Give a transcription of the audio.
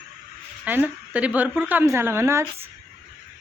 आहे ना? तरी भरपूर काम झालं म्हणा आज.